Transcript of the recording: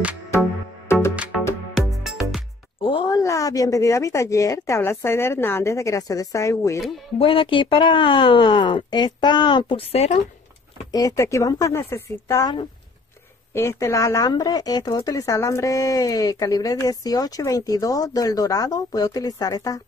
Hola, bienvenida a mi taller. Te habla Saida Hernández de Creaciones Will. Bueno, aquí para esta pulsera, aquí vamos a necesitar el alambre. Voy a utilizar alambre calibre 18 y 22 del dorado. Voy a utilizar estas